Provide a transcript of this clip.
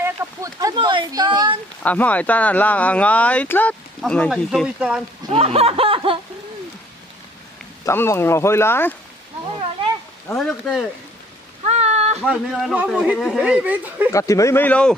Ka phut tlat bawk si. A hmangaih tan a lang a ngai tlat mai khi khi. Tam lang lo hawi lai. Ka ti mai mai lo.